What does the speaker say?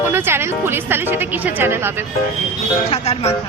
কোনো চ্যানেল খুলিস তাহলে সেটা কিসের চ্যানেল হবে? ছাতার মাথা।